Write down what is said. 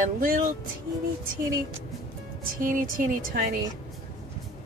And little teeny, teeny, teeny, teeny, tiny.